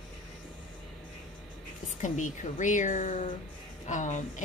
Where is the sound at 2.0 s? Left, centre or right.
Left.